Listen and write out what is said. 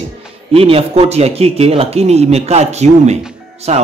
Hii ni half coat ya kike lakini imekaa kiume. Sawa.